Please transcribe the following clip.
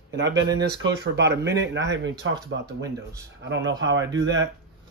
And I've been in this coach for about a minute and I haven't even talked about the windows. I don't know how I do that.